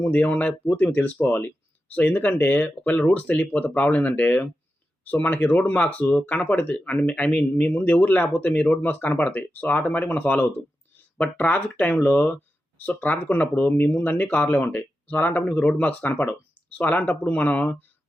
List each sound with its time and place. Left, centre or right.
0.0 s speech: left
0.9 s speech: left